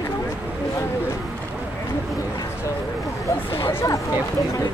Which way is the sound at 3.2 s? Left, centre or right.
Left.